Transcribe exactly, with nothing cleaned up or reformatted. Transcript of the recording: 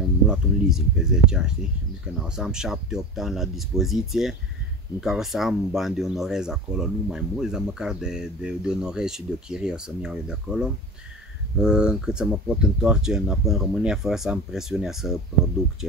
Am luat un leasing pe zece ani, știi? Am zis că na, o să am șapte opt ani la dispoziție în care o să am bani de un orez acolo, nu mai mulți, dar măcar de, de, de un orez și de o chirie o să-mi iau eu de acolo, încât să mă pot întoarce înapoi în România fără să am presiunea să produc.